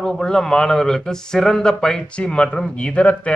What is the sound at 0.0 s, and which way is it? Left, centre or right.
Speech, centre.